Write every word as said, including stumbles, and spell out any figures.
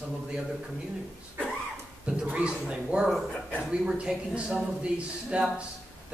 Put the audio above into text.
Some of the other communities. But the reason they were is we were taking some of these steps.